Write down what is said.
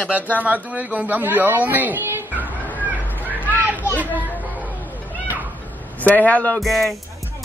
By the time I do this, I'm gonna be an old man. Say hello, gang.